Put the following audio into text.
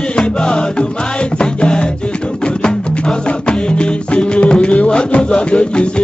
Bọ́ọ̀lù máa ti jẹ́ titun gbòde. Wọ́n sọ kíní sínú Inú ilé wọ́n tún sọ kejì sí.